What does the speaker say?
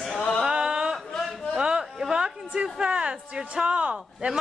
Oh, you're walking too fast. You're tall. It